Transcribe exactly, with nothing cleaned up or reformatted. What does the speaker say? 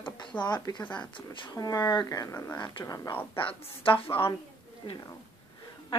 The plot because I had so much homework and then I have to remember all that stuff on, you know. I